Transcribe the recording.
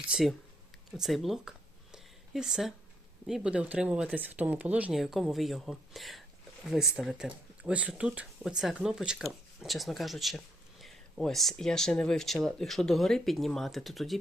Оцей блок, і все. І буде утримуватись в тому положенні, в якому ви його виставите. Ось отут, оця кнопочка, чесно кажучи, ось, я ще не вивчила, якщо догори піднімати, то тоді.